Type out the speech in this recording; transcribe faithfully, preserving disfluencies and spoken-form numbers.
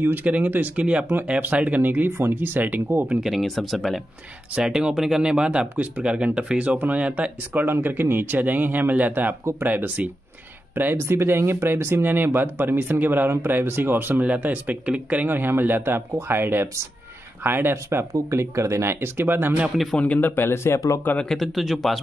Use करेंगे तो इसके लिए आपको ऐप हाइड करने के लिए फ़ोन की सेटिंग को ओपन करेंगे। सबसे पहले सेटिंग ओपन करने के बाद आपको इस प्रकार का इंटरफेस ओपन हो जाता है। स्क्रॉल डाउन करके नीचे आ जाएंगे, यहाँ मिल जाता है आपको प्राइवेसी। प्राइवेसी पे जाएंगे, प्राइवेसी में जाने के बाद परमिशन के बराबर में प्राइवेसी का ऑप्शन मिल जाता है, इस पर क्लिक करेंगे और यहाँ मिल जाता है आपको hide apps. Hide apps पे आपको क्लिक कर देना है। इसके बाद हमने अपने फ़ोन के अंदर पहले से ऐप लॉक कर रखे थे, तो जो पासवर्ड।